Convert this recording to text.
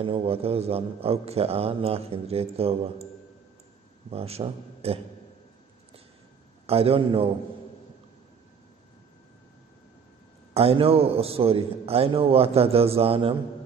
Know واتە دەزانم، ئەو کە ئا ناخوێندرێتەوە. باشە، ئێ I don't know. I know, sorry, I know واتە دەزانم.